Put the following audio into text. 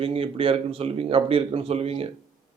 இப்படியா இருக்குன்னு சொல்லுவீங்க, அப்படி இருக்குன்னு சொல்லுவீங்க.